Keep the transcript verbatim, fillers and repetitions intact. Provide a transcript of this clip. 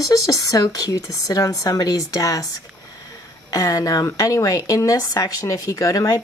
This is just so cute to sit on somebody's desk. And um, anyway, in this section, if you go to my